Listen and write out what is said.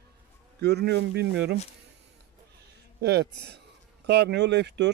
Görünüyor mu bilmiyorum. Evet. Karniol F4.